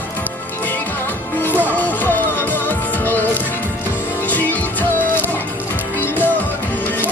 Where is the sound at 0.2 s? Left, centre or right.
Left.